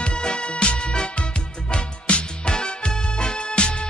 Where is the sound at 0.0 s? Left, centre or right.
Left.